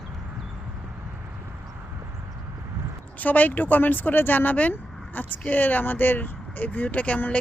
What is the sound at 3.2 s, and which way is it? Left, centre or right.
Speech, left.